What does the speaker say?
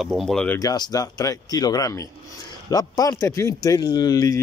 La bombola del gas da 3 kg. La parte più intelligente.